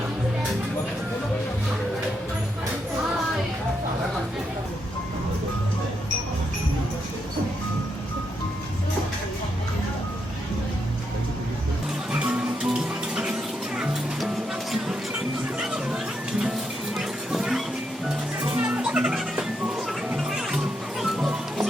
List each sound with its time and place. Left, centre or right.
12.1 s music: centre
17.0 s music: centre
18.5 s music: right; by 21.7 s centre